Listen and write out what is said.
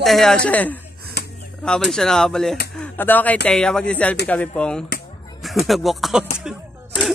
Teya siya eh. Habol siya na habol eh. At ako kay Teya, mag-selfie kami pong. Nag-walk out.